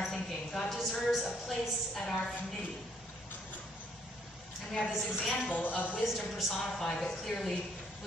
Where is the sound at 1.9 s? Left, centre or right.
Centre.